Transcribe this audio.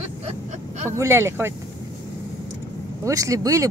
Погуляли, хватит. Вышли, были.